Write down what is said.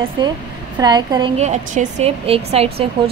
ऐसे फ्राई करेंगे अच्छे से, एक साइड से हो।